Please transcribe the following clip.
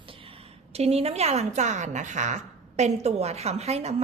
ทีนี้น้ำยาล้างจานนะคะ เป็นตัวทำให้น้ำ